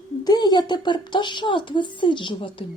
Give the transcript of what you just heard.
Де я тепер пташат висиджуватиму?